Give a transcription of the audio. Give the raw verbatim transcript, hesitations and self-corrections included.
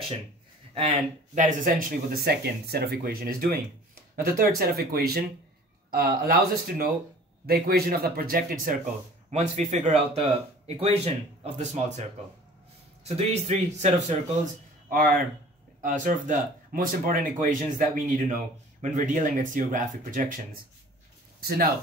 And that is essentially what the second set of equation is doing. Now the third set of equation uh, allows us to know the equation of the projected circle once we figure out the equation of the small circle. So these three set of circles are uh, sort of the most important equations that we need to know when we're dealing with stereographic projections. So now,